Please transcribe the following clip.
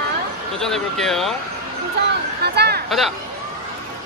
도전해볼게요. 도전 가자! 가자!